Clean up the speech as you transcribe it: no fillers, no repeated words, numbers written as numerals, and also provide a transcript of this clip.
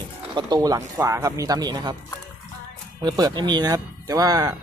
ประตูหลังขวาครับมีตำหนินะครับ มือเปิดไม่มีนะครับ แต่ว่า